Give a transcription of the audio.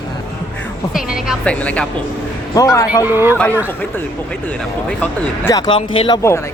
เสียงนาฬิกา เสียงนาฬิกาปลุก เมื่อวานเขารู้ ไม่ปลุกให้ตื่นปลุกให้ตื่นอ่ะปลุกให้เขาตื่นนะ อยากลอง test ระบบ อะไร